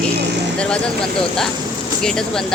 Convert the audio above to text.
दरवाजाच बंद होता, गेटच बंद.